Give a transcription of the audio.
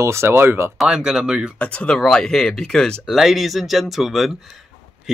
Also over. I'm going to move to the right here because, ladies and gentlemen,